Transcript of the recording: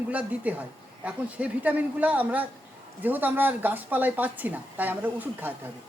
দিতে হয়। এখন সেই ভিটামিনগুলো আমরা যেহেতু আমরা আর গাছপালায় পাচ্ছি না, তাই আমরা ওষুধ খাওয়াতে হবে।